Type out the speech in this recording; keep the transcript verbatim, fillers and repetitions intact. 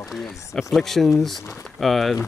Afflictions, uh,